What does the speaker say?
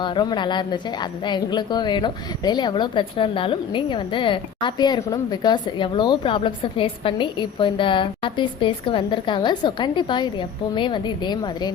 ரொம்ப நல்லா இருந்துச்சு. அதுதான் எங்களுக்கும் வேணும். வெளியில் எவ்வளோ பிரச்சனை இருந்தாலும் நீங்கள் வந்து ஹாப்பியாக இருக்கணும். Because எவ்வளோ ப்ராப்ளம்ஸை ஃபேஸ் பண்ணி இப்போ இந்த ஹாப்பி ஸ்பேஸ்க்கு வந்திருக்காங்க. ஸோ கண்டிப்பாக இது எப்போவுமே வந்து இதே மாதிரி.